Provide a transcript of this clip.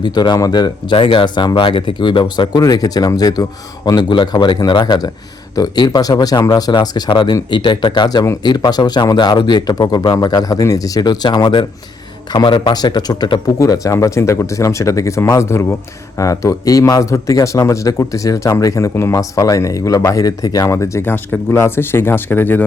ভিতরে আমাদের জায়গা আছে, আমরা আগে থেকে ওই ব্যবস্থা করে রেখেছিলাম, যেহেতু অনেকগুলো খাবার এখানে রাখা যায়। তো এর পাশাপাশি আমরা আসলে আজকে সারাদিন এইটা একটা কাজ, এবং এর পাশাপাশি আমাদের আরও দুই একটা প্রকল্প আমরা কাজ হাতে নিয়েছি। সেটা হচ্ছে আমাদের খামারের পাশে একটা ছোট্ট একটা পুকুর আছে, আমরা চিন্তা করতেছিলাম সেটাতে কিছু মাছ ধরবো। তো এই মাছ ধরতে গিয়ে আসলে আমরা যেটা করতেছি সেটা হচ্ছে আমরা এখানে কোনো মাছ ফালাই নাই, এগুলো বাইরের থেকে আমাদের যে ঘাস ক্ষেতগুলো আছে সেই ঘাস ক্ষেতে যে